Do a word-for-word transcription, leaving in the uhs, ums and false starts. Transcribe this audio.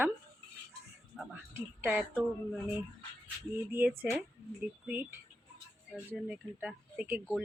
বাবা, টিপটা এত মানে ইয়ে দিয়েছে লিকুইড, তার জন্য এখানটা থেকে গোল।